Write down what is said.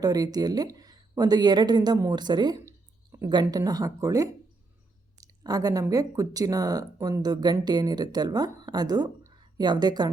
ರೀತಿಯಲ್ಲಿ ಒಂದು 2ರಿಂದ 3 ಸರಿ ಗಂಟನ್ನು ಹಾಕ್ಕೊಳ್ಳಿ. ಆಗ ನಮಗೆ ಕುಚ್ಚಿನ ಒಂದು ಗಂಟು ಏನಿರುತ್ತೆ ಅಲ್ವಾ, ಅದು ಯಾವುದೇ ಕಾರಣ.